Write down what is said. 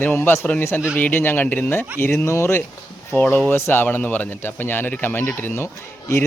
ഇതിനു മുമ്പ് അസ്ഫറുന്നീസാന്റെ വീഡിയോ ഞാൻ കണ്ടിരുന്നു, 200 ഫോളോവേഴ്സ് ആവണമെന്ന് പറഞ്ഞിട്ട്. അപ്പോൾ ഞാനൊരു കമൻറ്റ് ഇട്ടിരുന്നു,